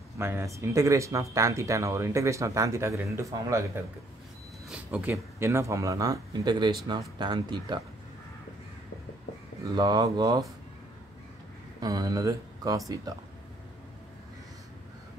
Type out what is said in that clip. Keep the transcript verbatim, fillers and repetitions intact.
Minus integration of tan theta என்ன வரும்? Integration of tan தீட்டாக்கு ரெண்டு ஃபார்முலா கிட்ட இருக்குது. ஓகே, என்ன ஃபார்முலானா integration of tan theta log of என்னது, காஸ் தீட்டா.